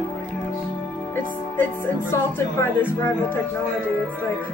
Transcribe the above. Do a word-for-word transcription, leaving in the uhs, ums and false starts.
It's it's insulted by this rival technology. It's like.